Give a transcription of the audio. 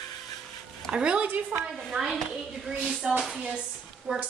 I really do find that 98 degrees Celsius works.